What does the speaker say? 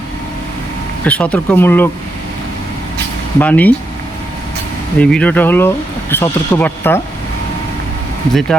একটা সতর্কমূলক বাণী। এই ভিডিওটা হলো একটা সতর্ক বার্তা, যেটা।